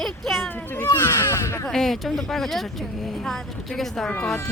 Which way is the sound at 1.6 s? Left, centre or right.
Centre.